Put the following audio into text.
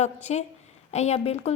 છે. અહીંયા બિલકુલ.